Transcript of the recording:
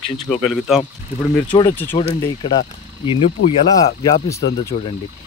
రక్షించుకోగలుగుతాం. ఇప్పుడు మీరు చూడొచ్చు, చూడండి ఇక్కడ ఈ నిప్పు ఎలా వ్యాపిస్తుందో చూడండి.